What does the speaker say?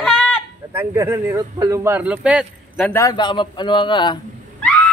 Natanggal na ni Ruth Palomar. Lupit! Dandahan, baka ano ka ah.